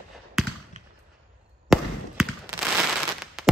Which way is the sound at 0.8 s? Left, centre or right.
Right.